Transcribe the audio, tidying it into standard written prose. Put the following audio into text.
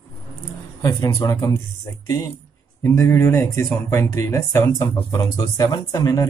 Hi friends, வணக்கம். This is Sakthi. இந்த வீடியோவில் எக்ஸசைஸ் 1.3ல 7 சம் பார்க்க போகிறோம். ஸோ 7 சம் என்ன?